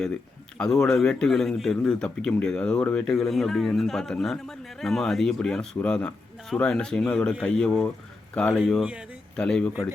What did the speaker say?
அதோட வேட்டை விலங்குகிட்ட இருந்து தப்பிக்க முடியாது. அதோட வேட்டை விலங்கு அப்படின்னு என்னென்னு பார்த்தோன்னா நம்ம அதிகப்படியான சுறா தான். சுறா என்ன செய்யணும்னா அதோட கையவோ காலையோ தலையவோ.